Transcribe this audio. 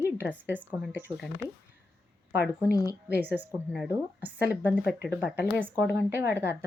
Dress వేసుకోమంటే చూడండి పడుకుని వేసేసుకుంటున్నాడు. అస్సలు ఇబ్బంది పెట్టాడు. బట్టలు వేసుకోవడం అంటే వాడికి అర్థం.